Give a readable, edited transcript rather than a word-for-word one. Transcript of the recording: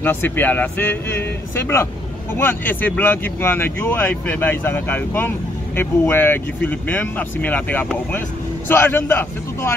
Nan CPA la, se blan. Konprann? E se blan ki pran nèg yo, ay fè bagay sa nan CARICOM, e pou wè Guy Philippe menm ap simen latè a Pòtoprens. Se yon ajannda, se tout yon.